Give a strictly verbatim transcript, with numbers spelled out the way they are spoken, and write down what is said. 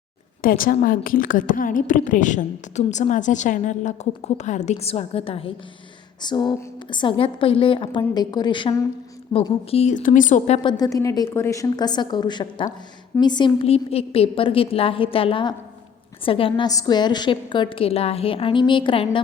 त्याच्या मागील कथा आणि प्रिपरेशन. तर तुमचं माझ्या चॅनलला खूप खूप हार्दिक स्वागत आहे. सो सगळ्यात पहिले आपण डेकोरेशन बघू की तुम्ही सोप्या पद्धतीने डेकोरेशन कसं करू शकता. मी सिम्पली एक पेपर घेतला आहे, त्याला सगळ्यांना square shape cut केला आहे आणि मी एक रँडम.